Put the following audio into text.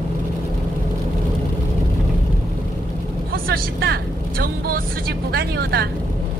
호솔 식당 정보 수집 구간이오다.